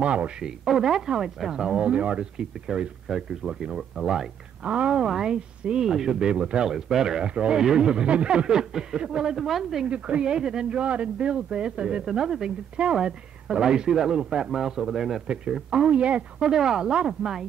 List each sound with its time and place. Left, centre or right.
0.0 s speech: right
0.4 s speech: centre
4.6 s speech: right
4.9 s speech: centre
9.8 s speech: right; by 15.2 s centre
15.2 s speech: centre
16.4 s speech: centre